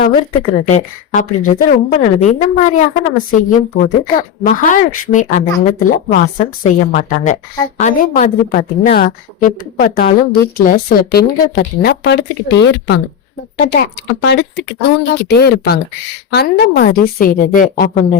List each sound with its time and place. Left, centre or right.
0.7 s a woman's voice: left
4.4 s a woman's voice: left